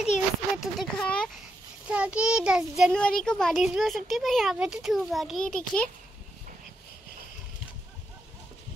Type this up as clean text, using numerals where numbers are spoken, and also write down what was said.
News में तो दिखाया था कि 10 जनवरी को बारिश भी हो सकती है, पर यहाँ पे तो धूप आ गई। देखिए।